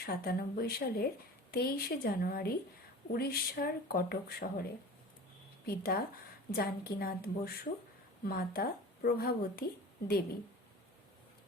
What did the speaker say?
97 সালের 23শে জানুয়ারি উড়িষ্যার কটক শহরে। পিতা জানকীনাথ বসু, মাতা প্রভাবতী দেবী।